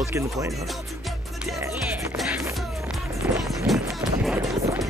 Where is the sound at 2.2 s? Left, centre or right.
Centre.